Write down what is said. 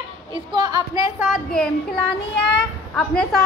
इसको अपने साथ गेम खिलानी है, अपने साथ।